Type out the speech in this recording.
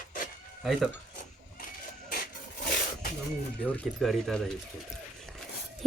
ಆಯಿತು, ನಮ್ಗೆ ದೇವ್ರ ಕಿತ್ಕೊ ಹರಿತಾ ಇದೆ.